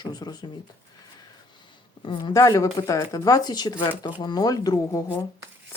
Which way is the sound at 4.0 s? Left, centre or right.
Left.